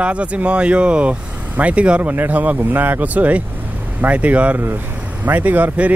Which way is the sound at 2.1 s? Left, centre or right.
Right.